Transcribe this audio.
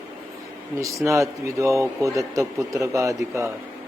निष्णात विधवाओं को दत्तक पुत्र का अधिकार।